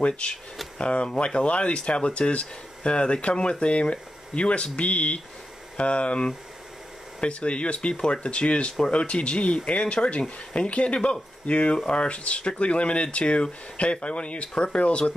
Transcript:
Which, like a lot of these tablets is, they come with a USB, basically a USB port that's used for OTG and charging, and you can't do both. You are strictly limited to, hey, if I want to use peripherals with